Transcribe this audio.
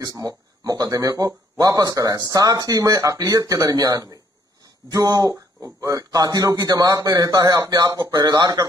इस मुकदमे को वापस कराए। साथ ही मैं अक़लियत के दरमियान में जो कातिलों की जमात में रहता है, अपने आप को पहरेदार करता।